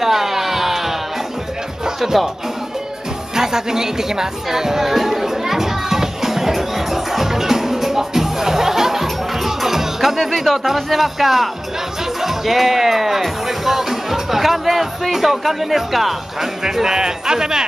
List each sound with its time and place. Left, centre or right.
0.0 s music: centre
2.0 s speech: centre
3.3 s music: centre
10.7 s speech: centre
16.7 s speech: centre